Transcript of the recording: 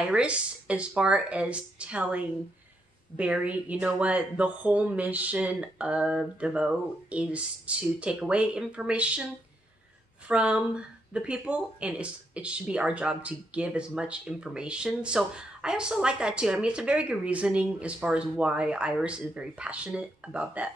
Iris as far as telling Barry, you know what, the whole mission of DeVoe is to take away information from the people, and it should be our job to give as much information. So I also like that too. I mean, it's a very good reasoning as far as why Iris is very passionate about that.